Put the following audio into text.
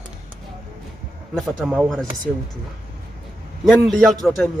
Nafata ma o hara je sais où tu vas. Ñande yaltuɗo tawi mi.